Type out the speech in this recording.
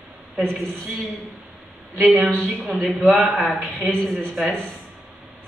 Parce que si l'énergie qu'on déploie à créer ces espaces,